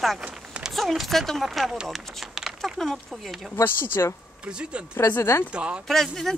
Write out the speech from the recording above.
Tak. Co on chce, to ma prawo robić. Tak nam odpowiedział. Właściciel. Prezydent. Prezydent? Tak. Prezydent.